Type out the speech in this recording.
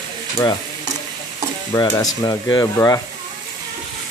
Bruh. Bruh, that smell good, bruh.